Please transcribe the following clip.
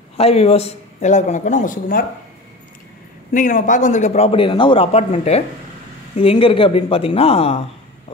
Hi viewers, எல்லாருக்கும் வணக்கம். நான் உங்கள் சுகுமார். இன்றைக்கி நம்ம பார்க்க வந்திருக்க ப்ராப்பர்ட்டி என்னென்னா ஒரு அப்பார்ட்மெண்ட்டு. இது எங்கே இருக்குது அப்படின்னு பார்த்தீங்கன்னா,